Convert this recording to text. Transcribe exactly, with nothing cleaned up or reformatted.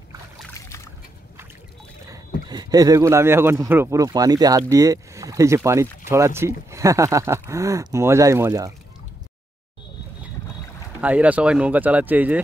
এই দেখুন, আমি এখন পুরো পুরো পানিতে হাত দিয়ে এই যে পানি ছড়াচ্ছি, মজাই মজা। আর এরা সবাই নৌকা চালাচ্ছে এই যে।